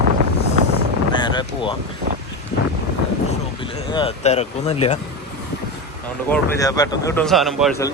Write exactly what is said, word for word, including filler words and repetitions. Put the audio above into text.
നേരെ പോവാം. ഷോപ്പിൽ തിരക്കൊന്നുമില്ല, അതുകൊണ്ട് കുഴപ്പമില്ല, പെട്ടെന്ന് കിട്ടും സാധനം പാഴ്സൽ.